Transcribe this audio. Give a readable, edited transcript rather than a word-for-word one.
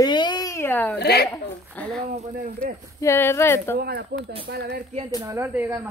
Ya le vamos a poner un reto. Ya el reto. Suban a la punta de pala a ver quién tiene valor de llegar más.